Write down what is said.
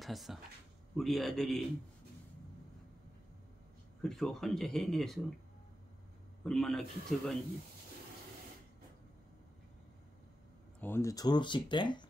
탔어. 우리 아들이 그렇게 혼자 해내서 얼마나 기특한지. 언제 졸업식 때?